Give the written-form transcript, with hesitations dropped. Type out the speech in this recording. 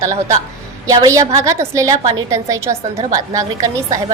आला होता. यावेळी या भागात असलेल्या पाणी टंचाईच्या संदर्भात नागरिकांनी साहेबांना.